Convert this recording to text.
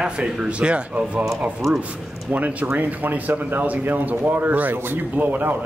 Acres of roof. 1 inch of rain, 27,000 gallons of water. Right. So when you blow it out,